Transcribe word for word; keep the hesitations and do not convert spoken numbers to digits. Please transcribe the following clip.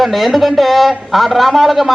ఎందుకంటే ఆ డ్రామాలకు.